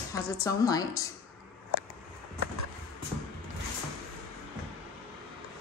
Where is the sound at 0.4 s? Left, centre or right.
Centre.